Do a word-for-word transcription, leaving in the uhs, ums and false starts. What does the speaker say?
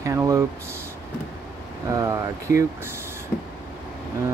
Cantaloupes, uh, cukes.